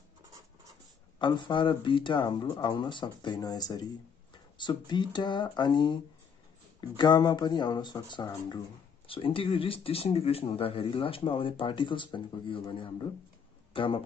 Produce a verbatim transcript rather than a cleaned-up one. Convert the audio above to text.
Alpha र beta हाम्रो आउन सक्दैन यसरी। सो बिटा अनि गामा पनि आउन सक्छ हाम्रो। सो इन्टिग्रे डिसइन्टिग्रेसन हुँदाखेरि लास्टमा आउने पार्टिकल्स भनेको के हो भने हाम्रो गामा।